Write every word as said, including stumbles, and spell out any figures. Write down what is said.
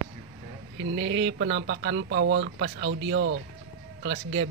Ini penampakan power pas audio kelas G.